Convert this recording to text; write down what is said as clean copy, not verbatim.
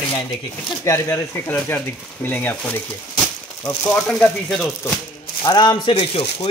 Design देखिए कितने प्यारे प्यारे इसके कलर चार्ट मिलेंगे आपको। देखिए और कॉटन का पीस है दोस्तों, आराम से बेचो, कोई।